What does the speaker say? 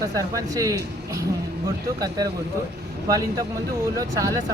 సర్పంచ్ గుర్తు కత్తెర గుర్తు. వాళ్ళు ఇంతకుముందు ఊళ్ళో చాలా.